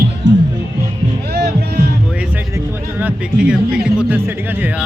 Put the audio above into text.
তো এই সাইডে দেখতে পাচ্ছ না পিকনিক করতে এসছে, ঠিক আছে।